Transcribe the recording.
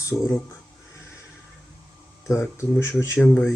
40. Так, тому що очима.